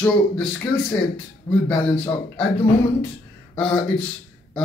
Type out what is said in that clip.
So the skill set will balance out. At the moment, it's